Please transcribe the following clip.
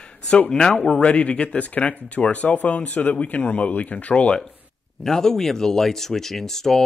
So now we're ready to get this connected to our cell phone so that we can remotely control it. Now that we have the light switch installed,